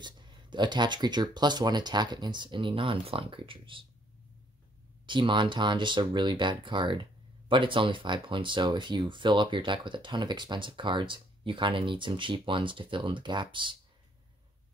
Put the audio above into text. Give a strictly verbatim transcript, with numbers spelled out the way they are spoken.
The attached creature plus one attack against any non-flying creatures. T-Monton, just a really bad card, but it's only five points, so if you fill up your deck with a ton of expensive cards, you kinda need some cheap ones to fill in the gaps.